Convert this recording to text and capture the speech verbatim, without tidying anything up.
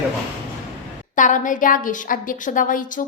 തറമൽ രാഗേഷ് അധ്യക്ഷത വഹിച്ചു.